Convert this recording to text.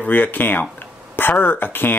Every account. Per account.